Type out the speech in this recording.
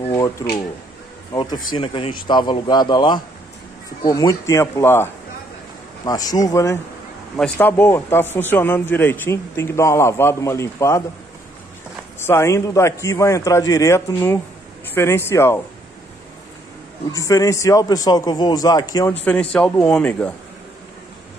Na outra oficina que a gente estava alugada lá. Ficou muito tempo lá na chuva, né? Mas tá boa, tá funcionando direitinho. Tem que dar uma lavada, uma limpada. Saindo daqui vai entrar direto no diferencial. O diferencial, pessoal, que eu vou usar aqui é um diferencial do Ômega.